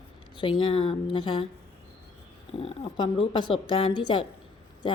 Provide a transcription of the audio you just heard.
สวยงามนะคะ เอาความรู้ประสบการณ์ที่จะ